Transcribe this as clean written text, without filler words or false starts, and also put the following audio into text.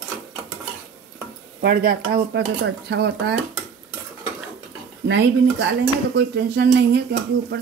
पड़ जाता है ऊपर से तो अच्छा होता है, नहीं भी निकालेंगे तो कोई टेंशन नहीं है, क्योंकि ऊपर।